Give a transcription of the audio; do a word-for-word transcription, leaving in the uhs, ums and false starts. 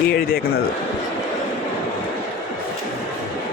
ഈ എഴുതിയേക്കുന്നത്.